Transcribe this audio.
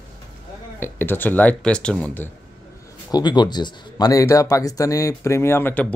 এটা হচ্ছে লাইট পেস্টের মধ্যে, খুবই গর্জিয়াস। মানে এটা পাকিস্তানি প্রিমিয়াম একটা।